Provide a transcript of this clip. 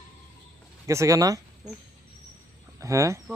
গেছে কেনা? হ্যাঁ।